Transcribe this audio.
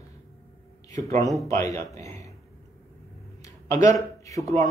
शुक्राणु पाए जाते हैं। अगर शुक्राणु